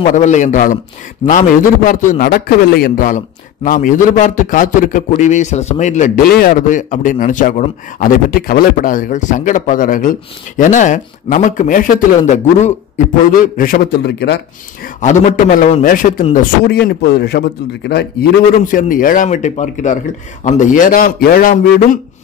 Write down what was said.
வரவில்லை என்றாலும், நாம் எதிர்பார்த்தது நடக்கவில்லை என்றாலும், நாம் எதிர்பார்த்து காத்திருக்கக்கூடியவை சில சமயத்தில் டிலே ஆகுது அப்படின்னு நினைச்சா கூட அதை பற்றி கவலைப்படாதீர்கள், சங்கடப்படாதீர்கள். ஏன்னா நமக்கு மேஷத்தில் இருந்த குரு இப்பொழுது ரிஷபத்தில் இருக்கிறார். அது மட்டுமல்லாமல் மேஷத்தில் இருந்த சூரியன் இப்போது ரிஷபத்தில் இருக்கிறார். இருவரும் சேர்ந்து ஏழாம் வீட்டை பார்க்கிறார்கள். அந்த ஏழாம் வீடும்